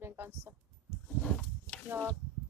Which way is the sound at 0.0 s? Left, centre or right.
Right.